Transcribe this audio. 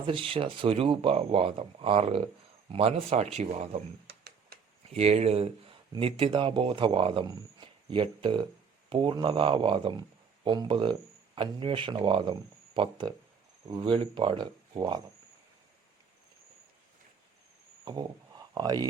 ആദർശ സ്വരൂപവാദം. 6 മനസാക്ഷിവാദം. 7 നിത്യതാബോധവാദം. 8 പൂർണ്ണതാവാദം. 9 അന്വേഷണവാദം. 10 വെളിപ്പാട് വാദം. അപ്പോൾ ഈ